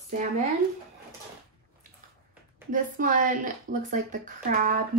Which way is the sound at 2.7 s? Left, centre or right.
Right.